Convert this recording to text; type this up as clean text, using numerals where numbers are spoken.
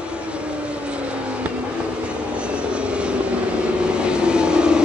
(no speech)